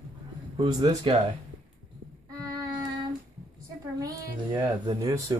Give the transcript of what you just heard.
Who's this guy? Superman. Yeah, the new Superman.